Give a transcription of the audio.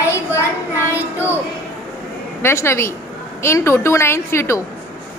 5192. Vaishnavi into 2932.